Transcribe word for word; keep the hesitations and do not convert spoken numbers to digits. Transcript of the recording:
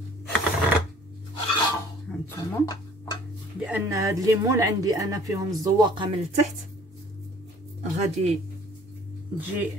هانتوما لأن هاد les moules عندي أنا فيهم الزواقه من التحت، غادي تجي.